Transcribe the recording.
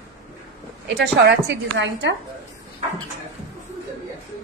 এটা সরাচ্ছি ডিজাইনটা।